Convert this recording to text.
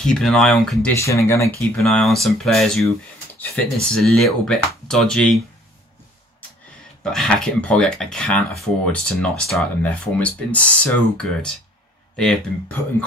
Keeping an eye on condition. I'm going to keep an eye on some players whose fitness is a little bit dodgy. But Hackett and Polyak, I can't afford to not start them. Their form has been so good. They have been putting